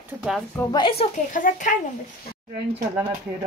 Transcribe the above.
To Glasgow, but it's okay because I kind of missed it. इंशाल्लाह मैं फिर।